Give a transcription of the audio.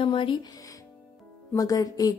हमारी, मगर एक।